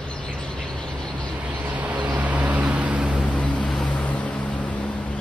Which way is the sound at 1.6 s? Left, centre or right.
Right.